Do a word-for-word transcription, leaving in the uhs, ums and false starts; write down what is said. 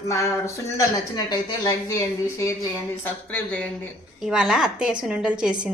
మా సున్నుండలు నచ్చినట్టయితే లైక్ చేయండి, షేర్ చేయండి, సబ్స్క్రైబ్ చేయండి. ఇవాళ అత్తయ్య సున్నుండలు చేసింది.